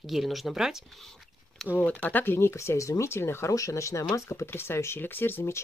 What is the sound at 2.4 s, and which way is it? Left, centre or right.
Speech, left.